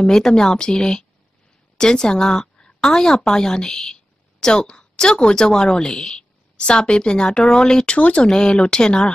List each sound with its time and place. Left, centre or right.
0.0 s a woman's voice: centre